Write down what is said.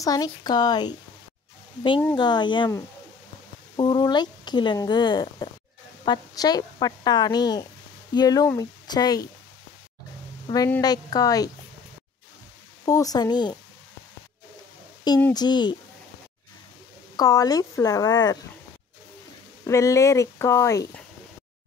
பூசணிக்காய், வெங்காயம், உருளைக்கிழங்கு, பச்சை பட்டாணி, எலுமிச்சை, வெண்டைக்காய், பூசணி, இஞ்சி, காலிஃப்ளவர், வெள்ளரிக்காய்.